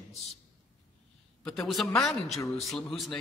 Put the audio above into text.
But there was a man in Jerusalem whose name